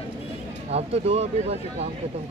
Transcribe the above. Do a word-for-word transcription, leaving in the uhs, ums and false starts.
आप तो दो, अभी बस काम खत्म.